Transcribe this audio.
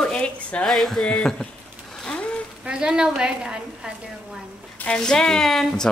Excited. We're gonna wear the other one. And then